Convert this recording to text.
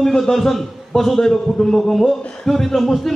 दर्शन वसुधैव कुटुम्बकम हो। त्यो भित्र मुस्लिम।